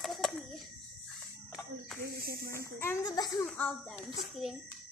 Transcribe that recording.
Look at me. I'm the best among all of them. Just kidding.